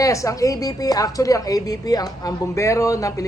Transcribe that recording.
Yes, ang ABP, actually ang ABP, ang bumbero ng Pilipinas.